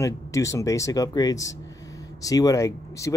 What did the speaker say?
Gonna do some basic upgrades, see what I